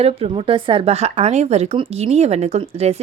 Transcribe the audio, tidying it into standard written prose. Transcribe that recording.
Promoter சார்பாக அனைவருக்கும் இனிய வணக்கம்.